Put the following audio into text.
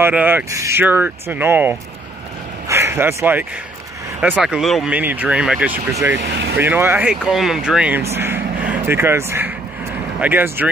Product, shirts and all. That's like a little mini dream, I guess you could say. But you know what? I hate calling them dreams because I guess dreams.